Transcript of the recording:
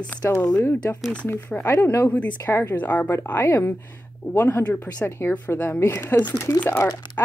StellaLou, Duffy's new friend. I don't know who these characters are, but I am 100% here for them because these are